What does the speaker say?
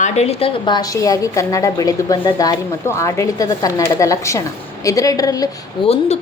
ಆಡಳಿತ ಭಾಷೆಯಾಗಿ ಕನ್ನಡ ಬೆಳೆದು ಬಂದ ದಾರಿ ಮತ್ತು ಆಡಳಿತದ ಕನ್ನಡದ ಲಕ್ಷಣ, ಇದೆರಡರಲ್ಲಿ ಒಂದು.